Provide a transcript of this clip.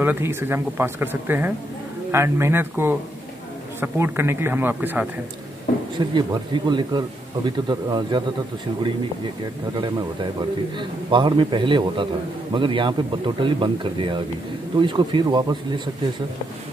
बदौलत ही इस एग्जाम को पास कर सकते हैं एंड मेहनत को सपोर्ट करने के लिए हम लोग आपके साथ हैं। सर, ये भर्ती को लेकर अभी तो ज़्यादातर तो सिलगुड़ी में में होता है भर्ती, पहाड़ में पहले होता था मगर यहाँ पे टोटली बंद कर दिया अभी, तो इसको फिर वापस ले सकते हैं सर?